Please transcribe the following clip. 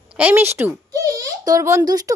এই মিষ্টু, তোর বোন দুষ্টু।